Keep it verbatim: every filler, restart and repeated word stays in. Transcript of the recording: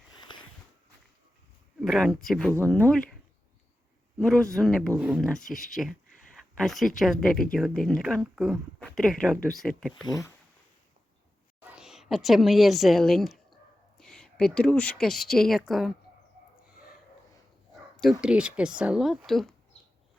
Вранці було нуль, морозу не було у нас іще. А зараз дев'ять годин ранку, три градуси тепло. А це моя зелень. Петрушка ще яка. Тут трішки салату.